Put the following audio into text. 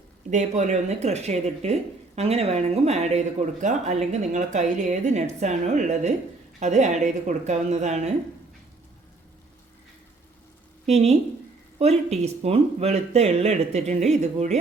ഇതേപോലെ ഒന്ന് ക്രഷ് ചെയ്തിട്ട് അങ്ങനെ വേണമെങ്കിൽ ആഡ് ചെയ്ത് കൊടുക്കുക. അല്ലെങ്കിൽ നിങ്ങളെ കയ്യിൽ ഏത് നട്ട്സാണോ ഉള്ളത് അത് ആഡ് ചെയ്ത് കൊടുക്കാവുന്നതാണ്. ഇനി 1 ടീസ്പൂൺ വെളുത്ത എള്ള് എടുത്തിട്ടുണ്ട്. ഇതുകൂടി